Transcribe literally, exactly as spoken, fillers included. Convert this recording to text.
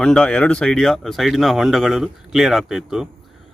ಹೊಂಡ ಎರಡು ಸೈಡಿಯ ಸೈಡಿನ ಹೊಂಡಗಳು ಕ್ಲಿಯರ್ ಆಗ್ತಾ ಇತ್ತು.